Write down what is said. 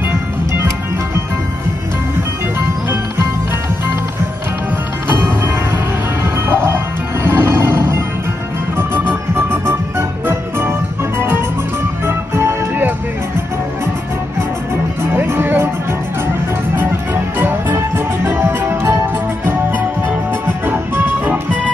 Yeah, me. Thank you.